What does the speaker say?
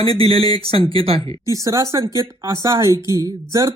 दिलेले एक संकेत आहे. तिसरा संकेत असा आहे की जर